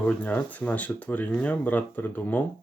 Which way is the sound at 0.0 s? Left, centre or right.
Left.